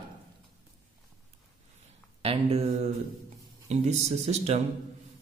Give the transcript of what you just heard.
And in this system,